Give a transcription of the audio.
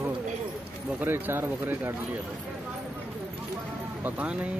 बकरे, चार बकरे काट लिए। पता नहीं।